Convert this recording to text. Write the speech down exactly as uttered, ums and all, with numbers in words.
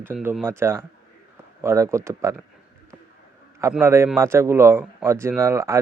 পর্যন্ত মাচা অর্ডার করতে পারেন। আপনারা এই মাচাগুলো অরিজিনাল।